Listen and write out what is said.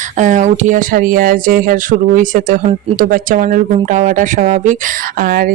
উঠিয়া সারিয়া যে হের শুরু হয়েছে, তো এখন তো বাচ্চা মানুষ ঘুমটা হওয়াটা স্বাভাবিক। আর।